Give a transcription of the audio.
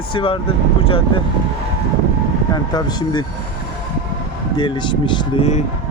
Vardı bu cadde. Yani tabii şimdi gelişmişliği.